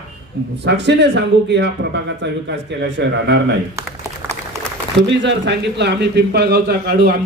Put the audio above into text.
साक्षीने सांगू की ह्या प्रभागाचा विकास केल्याशिवाय राहणार नाही. तुम्ही जर सांगितलं आम्ही पिंपळगावचा काढू.